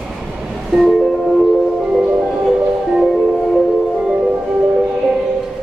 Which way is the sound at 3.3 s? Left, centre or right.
Centre.